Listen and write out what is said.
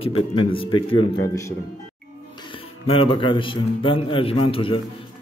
Takip etmenizi bekliyorum kardeşlerim. Merhaba kardeşlerim, ben Ercüment Hoca.